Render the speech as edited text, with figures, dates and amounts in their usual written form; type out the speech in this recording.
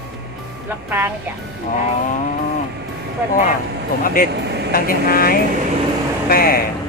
ลำปางจ้ะ อ๋อ เปิ้น เพราะว่าผมอัปเดตตังเจียงฮาย แป้